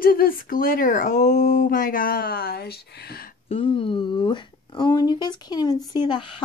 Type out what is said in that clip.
To this glitter. Oh my gosh. Ooh. Oh, and you guys can't even see the